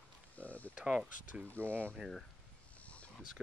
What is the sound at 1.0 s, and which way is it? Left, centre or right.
Speech, right.